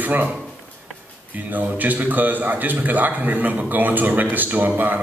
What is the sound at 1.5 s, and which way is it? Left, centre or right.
A man's voice, right.